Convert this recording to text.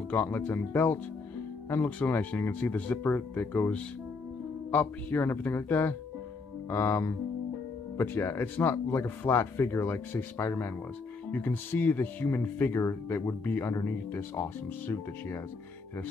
Gauntlets and belt, and looks so nice. And you can see the zipper that goes up here and everything like that. But yeah, it's not like a flat figure like, say, Spider-Man was. You can see the human figure that would be underneath this awesome suit that she has. It has